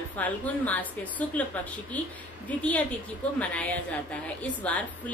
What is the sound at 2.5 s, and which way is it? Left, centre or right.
Speech, centre.